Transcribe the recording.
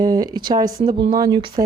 içerisinde bulunan yükselen